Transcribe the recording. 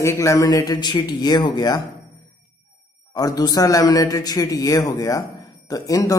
एक laminated sheet ये हो गया और दूसरा लैमिनेटेड शीट ये हो गया, तो इन दोनों।